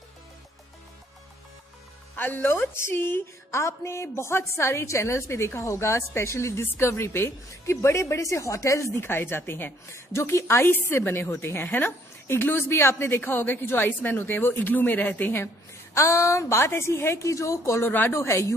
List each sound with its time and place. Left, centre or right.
2.1 s a woman's voice: left
15.4 s a woman's voice: left